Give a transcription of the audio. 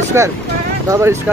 Square, Durbar Square.